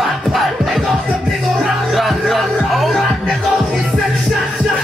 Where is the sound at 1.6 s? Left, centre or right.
Centre.